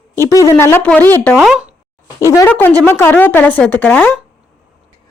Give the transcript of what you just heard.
இப்போ இது நல்லா பொரியட்டும். இதோட கொஞ்சமாக கருவேப்பிலை சேர்த்துக்கிறேன்.